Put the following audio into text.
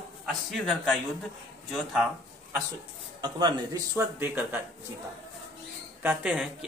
असीरगढ़ का युद्ध जो था अकबर ने रिश्वत देकर का जीता। कहते हैं कि